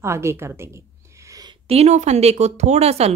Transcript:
आगे कर देंगे। तीनों फंदे को थोड़ा सा।